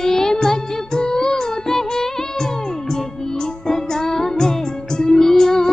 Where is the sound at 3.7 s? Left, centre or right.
Centre.